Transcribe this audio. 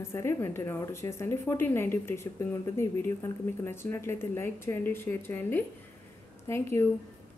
సరే వెంటనే order చేసండి. 1490 free shipping ఉంటుంది. ఈ వీడియో కనుక మీకు నచ్చినట్లయితే లైక్ చేయండి, షేర్ చేయండి. Thank you.